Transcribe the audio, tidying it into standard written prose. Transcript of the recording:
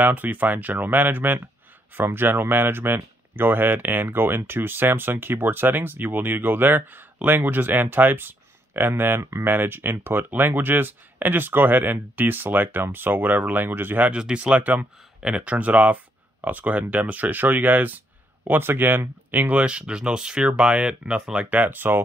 Down until you find General Management. From General Management, go ahead and go into Samsung Keyboard Settings. You will need to go there, Languages and Types, and then Manage Input Languages, and just go ahead and deselect them. So whatever languages you had, just deselect them, and it turns it off. Let's go ahead and demonstrate, show you guys. Once again, English, there's no sphere by it, nothing like that. So